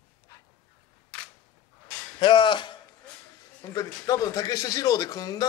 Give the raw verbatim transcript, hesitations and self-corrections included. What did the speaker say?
いやー、本当に多分竹下二郎で組んだ。